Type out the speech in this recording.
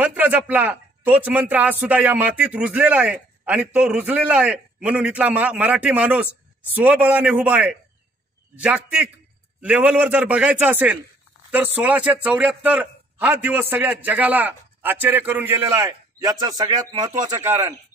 मंत्र जपला, तोच मंत्र आज सुद्धा या मातीत रुजलेला आहे आणि तो रुजलेला आहे म्हणून इथला मराठी माणूस स्वबळाने उभा आहे. जागतिक लेव्हलवर जर बघायचं असेल तर 1674 हा दिवस सगळ्या जगाला आश्चर्य करून गेलेला आहे. याचं सगळ्यात महत्वाचं कारण.